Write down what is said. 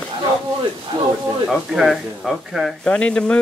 I don't want it. I don't want it. Okay. Do I need to move?